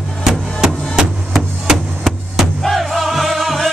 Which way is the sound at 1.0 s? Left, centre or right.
Centre.